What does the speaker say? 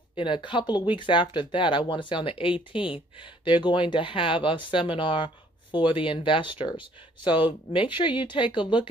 In a couple of weeks after that, I want to say on the 18th, they're going to have a seminar for the investors. So make sure you take a look.